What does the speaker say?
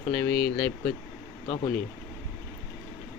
আমি লাইভ করি তখনই।